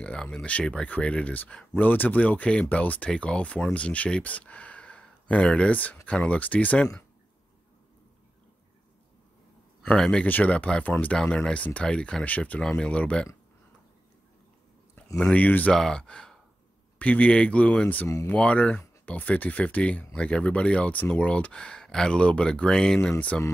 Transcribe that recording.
I mean, the shape I created is relatively okay. Bells take all forms and shapes. There it is. Kind of looks decent. All right, making sure that platform's down there nice and tight. It kind of shifted on me a little bit. I'm going to use PVA glue and some water, about 50-50, like everybody else in the world. Add a little bit of grain and some